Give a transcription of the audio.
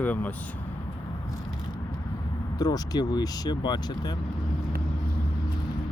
Дивимось. Трошки вище, бачите.